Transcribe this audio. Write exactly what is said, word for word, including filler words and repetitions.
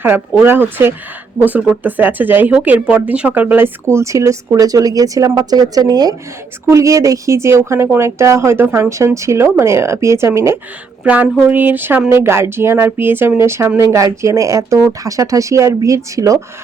খারাপ, ওরা হচ্ছে গোসল করতেছে। আচ্ছা যাই হোক, এরপর দিন সকালবেলা স্কুল ছিল, স্কুলে চলে গিয়েছিলাম বাচ্চা কাচ্চা নিয়ে। স্কুল গিয়ে দেখি যে ওখানে কোনো একটা হয়তো ফাংশন ছিল, মানে পিএচ আমিনে প্রাণহরির সামনে গার্জিয়ান আর পিএচ আমিনের সামনে গার্জিয়ানে এত ঠাসাঠাসি আর ভিড় ছিল।